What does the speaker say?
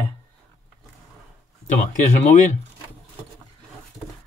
Toma, ¿quieres el móvil?